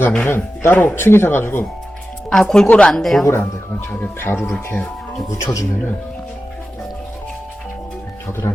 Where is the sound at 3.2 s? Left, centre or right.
Left.